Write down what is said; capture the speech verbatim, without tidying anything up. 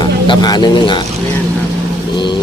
กับหาหนึ่งหนึ่งหา แม่นครับ อืม